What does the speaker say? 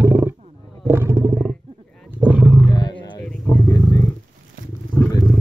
Yeah, now it's getting stressed.